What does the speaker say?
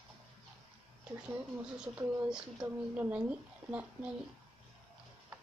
To už musím se podívat, jestli tam nikdo není. Ne, není.